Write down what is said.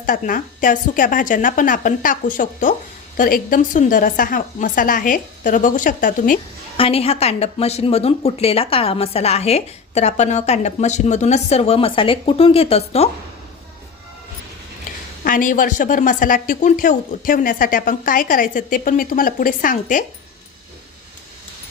असतात ना, त्या सुक्या भाज्यांना पण आपण टाकू शकतो. तर एकदम सुंदर असा हा मसाला आहे. तर बघू शकता तुम्ही. आणि हा कांडप मशीनमधून कुटलेला काळा मसाला आहे. तर आपण कांडप मशीनमधूनच सर्व मसाले कुटून घेत असतो. आणि वर्षभर मसाला टिकून ठेवण्यासाठी आपण काय करायचं ते पण मी तुम्हाला पुढे सांगते.